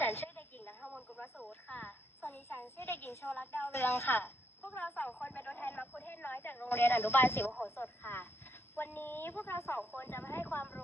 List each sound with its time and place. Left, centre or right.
0.1 s a sound: left
0.8 s radio: centre
2.2 s speech: left